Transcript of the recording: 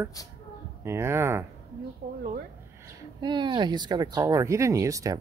Yeah. New color? Yeah, he's got a collar. He didn't used to have